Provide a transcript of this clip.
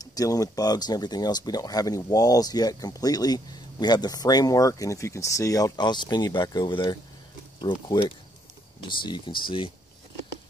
Dealing with bugs and everything else. We don't have any walls yet completely. We have the framework, and if you can see, I'll spin you back over there real quick just so you can see.